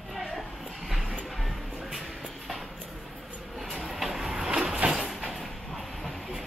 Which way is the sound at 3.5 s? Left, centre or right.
Centre.